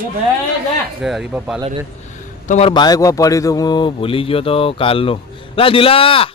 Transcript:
કે હરીબા પાર્લર છે. તો મારું બાઇક વા પડ્યું તો હું ભૂલી ગયો તો કાલનું. લા દિલા.